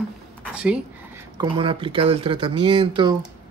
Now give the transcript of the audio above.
¿Sí? Cómo han aplicado el tratamiento.